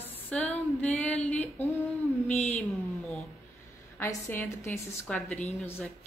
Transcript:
Dele um mimo. Aí você entra, tem esses quadrinhos aqui.